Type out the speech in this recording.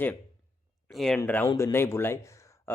છે એ રાઉન્ડ નહીં ભૂલાય.